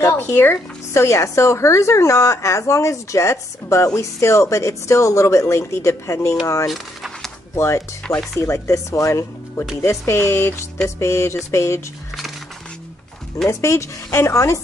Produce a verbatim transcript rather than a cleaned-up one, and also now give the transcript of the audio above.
Up here. So yeah, so hers are not as long as Jet's, but we still, but it's still a little bit lengthy depending on what, like see, like this one would be this page, this page, this page, and this page. And honestly,